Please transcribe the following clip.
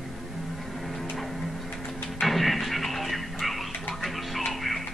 Attention all you fellas working the sawmill.